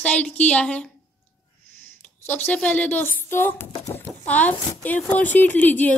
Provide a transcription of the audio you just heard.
Side किया है। सबसे पहले दोस्तों आप A4 sheet लीजिए।